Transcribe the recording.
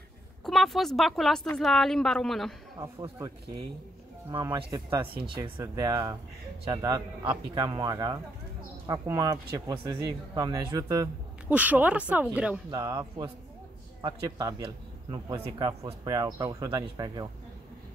Cum a fost bacul astăzi la limba română? A fost ok. M-am așteptat sincer să dea ce-a dat, a picat moara. Acum, ce pot să zic, Doamne ajută. Ușor sau ok greu? Da, a fost acceptabil. Nu pot zic că a fost prea, prea ușor, dar nici prea greu.